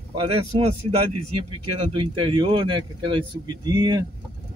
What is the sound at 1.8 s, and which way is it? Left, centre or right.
Speech, right.